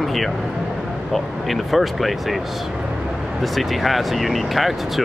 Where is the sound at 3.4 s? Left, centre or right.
Centre.